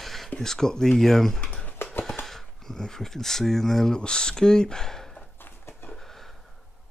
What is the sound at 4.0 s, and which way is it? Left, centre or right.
Speech, centre.